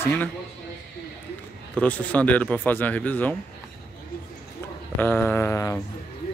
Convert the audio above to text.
Trouxe o Sandero para fazer uma revisão.